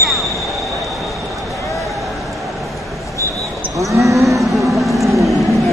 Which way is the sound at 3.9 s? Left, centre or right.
Right.